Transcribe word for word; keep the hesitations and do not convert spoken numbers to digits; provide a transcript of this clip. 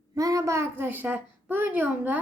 Merhaba arkadaşlar. Bu videomda